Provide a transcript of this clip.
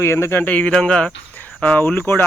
ఎందుకంటే ఈ విధంగా ఉల్లికోడి.